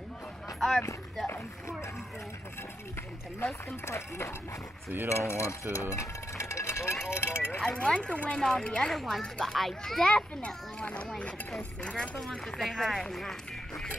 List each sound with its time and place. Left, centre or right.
0.6 s speech: centre
3.8 s speech: left
4.8 s speech: right
5.1 s speech: left
7.6 s speech: centre